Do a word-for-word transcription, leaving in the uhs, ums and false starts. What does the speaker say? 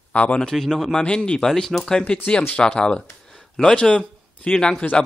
Aber natürlich noch mit meinem Handy, weil ich noch keinen P C am Start habe. Leute, vielen Dank fürs Abo.